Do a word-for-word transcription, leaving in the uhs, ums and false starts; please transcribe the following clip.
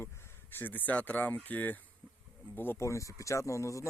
шістдесят рамки було повністю печатно. Ну, з одного